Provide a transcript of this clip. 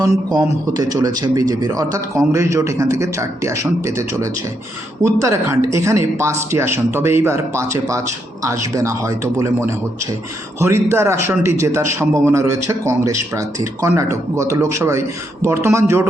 কম হতে চলেছে বিজেপির, অর্থাৎ কংগ্রেস জোট এখান থেকে 4টি আসন পেতে চলেছে। উত্তরাখণ্ড, এখানে 5টি আসন, তবে এইবার 5-এ 5 আসবে না হয়তো বলে মনে হচ্ছে। হরিদ্বার আসনটি জেতার সম্ভাবনা রয়েছে কংগ্রেস প্রার্থীর। কর্ণাটক, গত লোকসভায় বর্তমান জোট